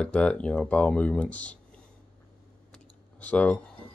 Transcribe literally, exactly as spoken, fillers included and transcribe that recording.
Like that, you know, bowel movements. So.